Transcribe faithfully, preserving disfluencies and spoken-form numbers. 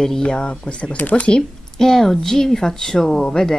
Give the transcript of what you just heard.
Queste cose così. E oggi vi faccio vedere.